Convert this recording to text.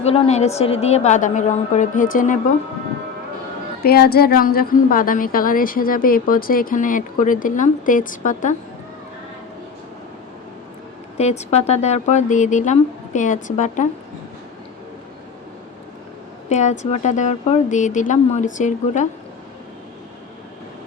এগুলো নেড়ে চেড়ে দিয়ে বাদামি রং করে ভেজে নেব। পেঁয়াজের রং যখন বাদামি কালার এসে যাবে, এই পর্যায়ে এখানে অ্যাড করে দিলাম তেজপাতা। তেজপাতা দেওয়ার পর দিয়ে দিলাম পেঁয়াজ বাটা। পেঁয়াজ বাটা দেওয়ার পর দিয়ে দিলাম মরিচের গুঁড়া।